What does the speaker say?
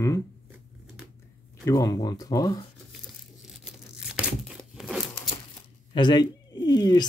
Ki van bontva. Ez egy.